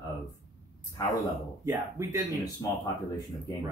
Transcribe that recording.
Of power level. Yeah, we didn't. In a small population of gamers.